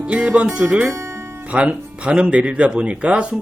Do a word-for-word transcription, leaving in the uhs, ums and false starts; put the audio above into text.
일 번 줄을 반, 반음 내리다 보니까 손